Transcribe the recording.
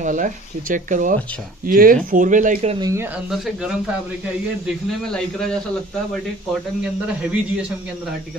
वाला है, ये चेक करो आप। अच्छा, ये फोर वे लाइक्रा नहीं है, अंदर से गर्म फैब्रिक है। ये दिखने में लाइक्रा जैसा लगता है, बट ये कॉटन के अंदर हैवी जीएसएम के अंदर आर्टिकल।